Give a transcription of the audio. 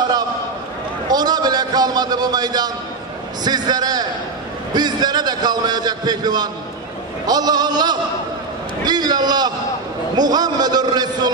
Rab, ona bile kalmadı bu meydan. Sizlere, bizlere de kalmayacak pehlivan. Allah Allah, illallah, Muhammedur Resulullah.